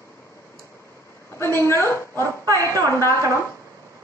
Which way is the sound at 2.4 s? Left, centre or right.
Right.